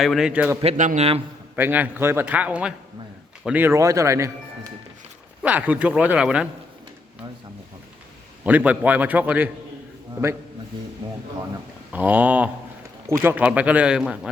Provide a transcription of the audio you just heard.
วันนี้เจอกับเพชรน้ำงามเป็นไง เคยปะทะบ้างไหม ไม่ วันนี้ร้อยเท่าไหร่เนี่ย 40 ล่าสุดชกร้อยเท่าไหร่วันนั้น 136ครับ วันนี้ปล่อยๆมาชกกันดิไม่ เมื่อกี้โมถอนครับ อ๋อคู่ชกถอนไปก็เลยมา